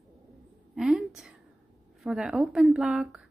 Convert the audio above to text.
And for the open block,